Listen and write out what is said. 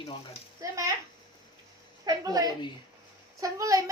พี่น้องกัน ใช่ไหม ฉันก็เลย มี ฉันก็เลย